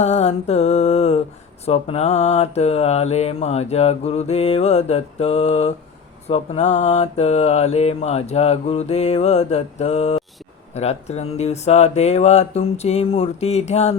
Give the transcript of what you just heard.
स्वप्नात आले माझ्या गुरुदेव दत्त, स्वप्नात आले माझ्या गुरुदेव दत्त. रात्रंदिवसा देवा तुमची मूर्ती ध्यानात.